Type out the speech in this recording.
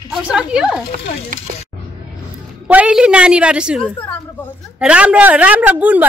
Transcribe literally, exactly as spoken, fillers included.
अब सकियो। पहिले नानीबाट सुरु। राम्रो राम्रो गुण।